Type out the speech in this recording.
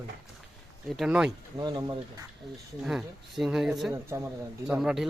এটা 9। 9 নম্বর এটা। এই যে শিং। হ্যাঁ, সিং হয়ে গেছে। চামড়া ঢিলা। চামড়া ঢিলা।